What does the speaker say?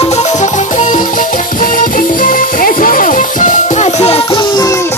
Eso. Así, así.